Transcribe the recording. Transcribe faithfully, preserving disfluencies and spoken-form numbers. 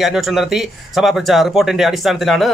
അന്വേഷണം നടത്തി സമർപ്പിച്ച റിപ്പോർട്ടിന്റെ അടിസ്ഥാനത്തിലാണ്.